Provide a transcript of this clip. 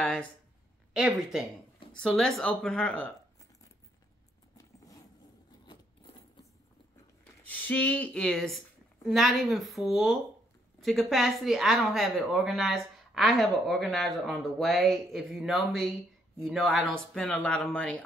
Guys, everything. So let's open her up. She is not even full to capacity. I don't have it organized. I have an organizer on the way. If you know me, you know I don't spend a lot of money.